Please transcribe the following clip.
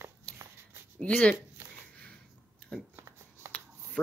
Use it.